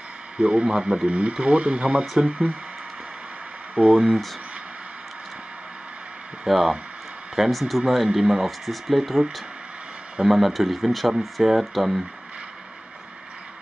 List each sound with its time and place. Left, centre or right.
0.4 s speech: centre
3.7 s speech: right
6.4 s speech: centre